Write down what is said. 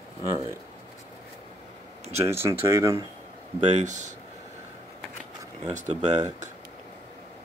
Alright. Jayson Tatum, base. That's the back.